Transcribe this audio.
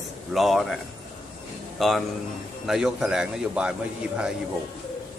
รอนะ ตอนนายกแถลงนโยบายเมื่อ25 26